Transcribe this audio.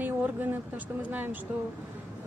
Органы, потому что мы знаем, что